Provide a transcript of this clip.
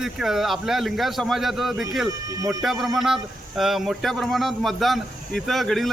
आपल्या लिंगायत समाजाचं देखील मोठ्या प्रमाणात मतदान इथं गडहिंग्लज.